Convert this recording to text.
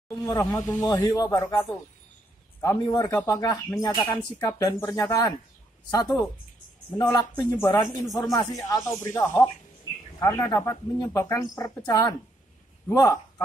Warahmatullahi wabarakatuh. Kami warga Pangkah menyatakan sikap dan pernyataan. 1. Menolak penyebaran informasi atau berita hoax karena dapat menyebabkan perpecahan. 2.